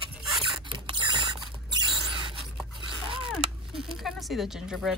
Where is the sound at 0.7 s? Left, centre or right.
Centre.